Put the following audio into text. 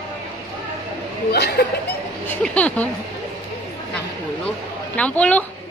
Dua. 60. 60.